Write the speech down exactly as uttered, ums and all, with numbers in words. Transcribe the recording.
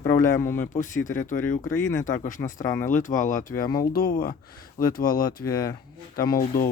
Відправляємо ми по всій території України, також на страни Литва, Латвія, Молдова, Литва, Латвія та Молдова.